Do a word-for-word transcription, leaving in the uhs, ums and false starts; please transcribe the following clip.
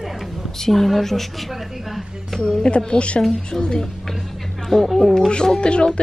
Синие ножнички. Это Пушин. О, о, желтый, желтый.